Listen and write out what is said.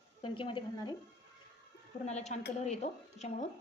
कणकेमध्ये घालणार आहे. पुरणाला छान कलर येतो त्याच्यामुळं.